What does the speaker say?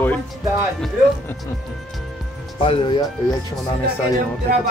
Quantidade, viu? Rapaz, eu ia te mandar uma mensagem ontem.